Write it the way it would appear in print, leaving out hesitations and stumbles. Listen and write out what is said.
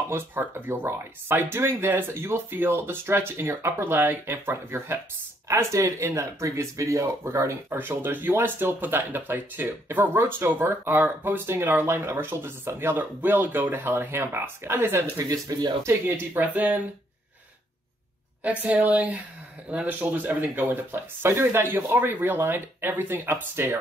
Topmost part of your rise. By doing this, you will feel the stretch in your upper leg and front of your hips. As stated in that previous video regarding our shoulders, you want to still put that into play too. If we're roached over, our posting and our alignment of our shoulders this and the other will go to hell in a handbasket. As I said in the previous video, taking a deep breath in, exhaling, and let the shoulders, everything go into place. By doing that, you have already realigned everything upstairs.